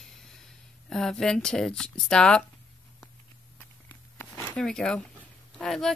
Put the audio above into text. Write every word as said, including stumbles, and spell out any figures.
Uh, vintage, stop. There we go. I look.